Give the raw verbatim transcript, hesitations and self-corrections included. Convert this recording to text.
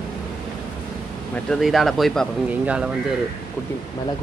மற்றது இதால் போய் பார்ப்போம். இங்கே இங்கால வந்து ஒரு குட்டி மலை.